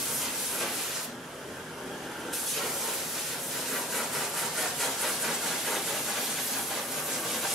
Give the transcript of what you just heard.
(no speech)